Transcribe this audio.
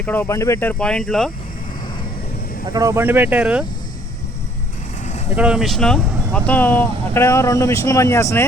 ఇక్కడ ఒక బండి పెట్టారు పాయింట్లో, అక్కడ ఒక బండి పెట్టారు, ఇక్కడ ఒక మిషన్. మొత్తం అక్కడేమో రెండు మిషన్లు పనిచేస్తున్నాయి.